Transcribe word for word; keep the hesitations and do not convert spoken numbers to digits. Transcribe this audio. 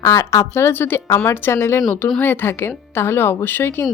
আর আপনারা যদি আমার চ্যানেলে নতুন হয়ে থাকেন, তাহলে অবশ্যই কিন্তু।